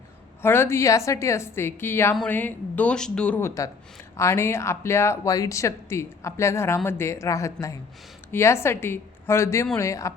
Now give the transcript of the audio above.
हळद यासाठी असते की यामुळे दोष दूर होतात आणि आपल्या वाईट शक्ती आपल्या घरामध्ये राहत नाही. यासाठी हळदीमुळे.